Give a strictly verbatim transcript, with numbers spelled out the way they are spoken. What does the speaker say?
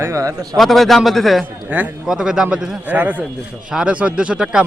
কত করে দাম বলতেছে? কত করে দাম বলতেছে? সাড়ে চোদ্দশো। সাড়ে চোদ্দশো টাকা।